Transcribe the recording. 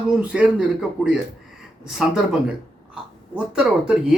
சேர்ந்து இருக்கக்கூடிய சந்தர்ப்பங்கள் ஒருத்தர் ஒருத்தர்.